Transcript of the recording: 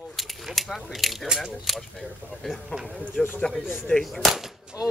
What was that thing? Can you imagine? Watch your finger. Okay. Just on stage.